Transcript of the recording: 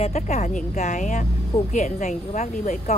Tất cả những cái phụ kiện dành cho các bác đi bẫy cò.